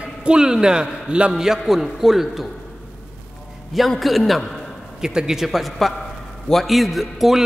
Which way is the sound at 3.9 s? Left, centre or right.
Centre.